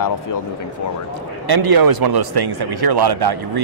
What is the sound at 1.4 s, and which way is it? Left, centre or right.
Speech, right.